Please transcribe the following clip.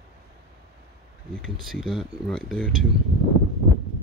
You can see that right there too.